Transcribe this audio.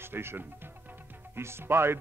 Station. He spied